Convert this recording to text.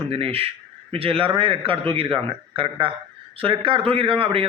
தினேஷ். மிச்சம் எல்லாருமே red card தூக்கியிருக்காங்க, கரெக்டாக? So red card தூக்கியிருக்காங்க அப்படிங்கிற.